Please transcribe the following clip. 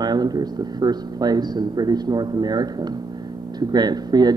Islanders, the first place in British North America to grant free